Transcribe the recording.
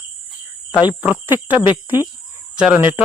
তাই প্রত্যেকটা ব্যক্তি যারা নেটওয়ার্ক